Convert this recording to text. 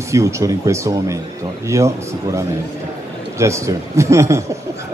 Future in questo momento? Io sicuramente. Just two.